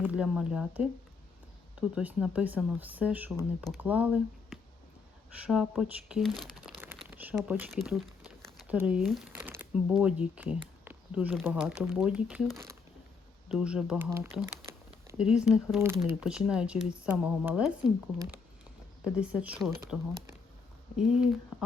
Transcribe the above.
Для маляти. Тут ось написано все, що вони поклали. Шапочки. Шапочки тут три. Бодіки. Дуже багато бодіків. Дуже багато. Різних розмірів, починаючи від самого малесенького, 56-го, і